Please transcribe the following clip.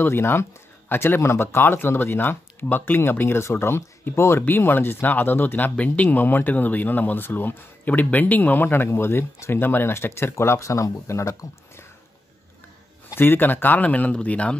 பார்த்தீங்கன்னா ஆக்சுவலி இப்போ நம்ம காலத்தில் வந்து பார்த்தீங்கன்னா பக்லிங் அப்படிங்கிறத சொல்கிறோம். இப்போ ஒரு பீம் வளைஞ்சிச்சுன்னா அதை வந்து பார்த்தீங்கன்னா பெண்டிங் மொமெண்ட்டுன்னு வந்து பார்த்தீங்கன்னா நம்ம வந்து சொல்லுவோம். இப்படி பெண்டிங் மொமெண்ட் நடக்கும்போது ஸோ இந்த மாதிரியான ஸ்ட்ரக்சர் கொலாப்ஸாக நமக்கு நடக்கும். ஸோ இதுக்கான காரணம் என்னன்னு பார்த்தீங்கன்னா